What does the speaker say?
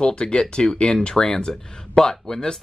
To get to in transit. But when this